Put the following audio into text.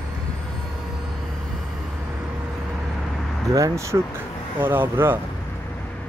Grand सुक और आबरा।